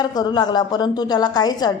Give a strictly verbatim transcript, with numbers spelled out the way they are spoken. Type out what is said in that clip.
करू लागला, परंतु त्याला काहीच.